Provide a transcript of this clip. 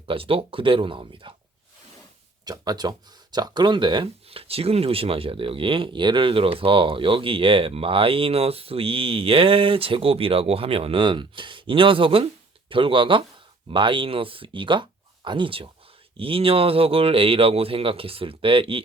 까지도 그대로 나옵니다. 자, 맞죠? 자, 그런데 지금 조심하셔야 돼요. 여기 예를 들어서 여기에 마이너스 2의 제곱이라고 하면은 이 녀석은 결과가 마이너스 2가 아니죠. 이 녀석을 a라고 생각했을 때 이